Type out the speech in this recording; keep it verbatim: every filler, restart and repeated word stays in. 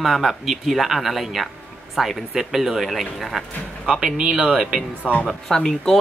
มาแบบหยิบทีละอันอะไรอย่างเงี้ยใส่เป็นเซตไปเลยอะไรอย่างงี้นะฮะก็เป็นนี่เลยเป็นซองแบบฟลามิงโก้